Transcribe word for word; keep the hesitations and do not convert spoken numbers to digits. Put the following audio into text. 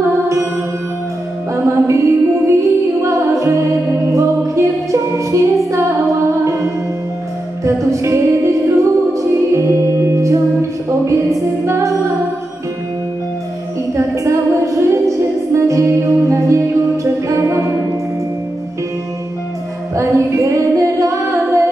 Mama mi mówiła, żebym w oknie wciąż nie stała. Tatuś kiedyś wróci, wciąż obiecywała. I tak całe życie z nadzieją na niego czekała. Panie generale.